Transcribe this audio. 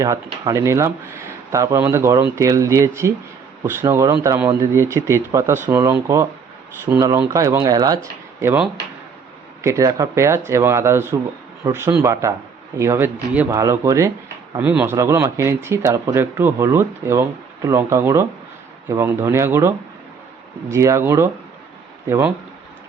হাঁড়ি নিলাম। তারপর মধ্যে গরম তেল দিয়েছি, উষ্ণ গরম। তার মধ্যে দিয়েছি তেজপাতা, শুকনো লঙ্কা এবং এলাচ এবং কেটে রাখা পেঁয়াজ এবং আদা রসুন বাটা। এইভাবে দিয়ে ভালো করে আমি মশলাগুলো মাখিয়ে নিচ্ছি। তারপরে একটু হলুদ এবং একটু লঙ্কা গুঁড়ো এবং ধনিয়া গুঁড়ো, জিরা গুঁড়ো এবং।